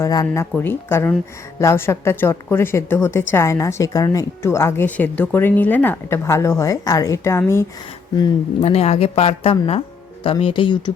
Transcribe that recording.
রান্না করি, কারণ লাউ শাকটা চট করে সেদ্ধ হতে চায় না, সে কারণে একটু আগে সেদ্ধ করে নিলে না এটা ভালো হয়। আর এটা আমি মানে আগে পারতাম না, তো আমি এটা ইউটিউব।